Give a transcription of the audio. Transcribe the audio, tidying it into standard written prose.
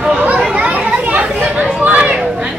Water.